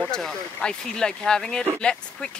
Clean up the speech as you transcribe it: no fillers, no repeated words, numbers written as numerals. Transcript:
Water. I feel like having it. Let's quickly.